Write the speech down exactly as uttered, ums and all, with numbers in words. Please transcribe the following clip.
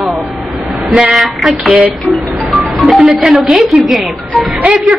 Nah, I kid. It's a Nintendo GameCube game. And if you're